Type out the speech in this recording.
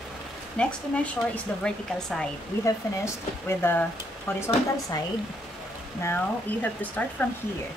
Next to measure is the vertical side. We have finished with the horizontal side. Now, you have to start from here.